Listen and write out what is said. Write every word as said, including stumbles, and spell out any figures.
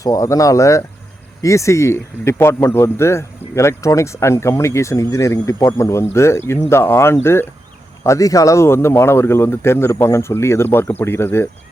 So அதனால் ECE department வந்து, Electronics and Communication Engineering department வந்து இந்த ஆண்டு அதிக அளவு வந்து மாணவர்கள் வந்து தேர்ந்தெடுப்பாங்கன்னு சொல்லி எதிர்பார்க்கப்படுகிறது.